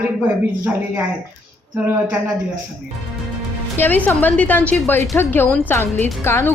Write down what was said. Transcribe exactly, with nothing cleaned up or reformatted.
भयभीत झालेले आहेत, तर त्यांना दिलासा मिळेल. यावेळी संबंधितांची बैठक घेऊन चांगलीच कान.